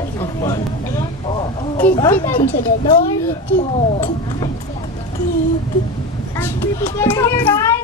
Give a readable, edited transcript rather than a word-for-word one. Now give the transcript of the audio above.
Welcome to the North Pole. Here, guys.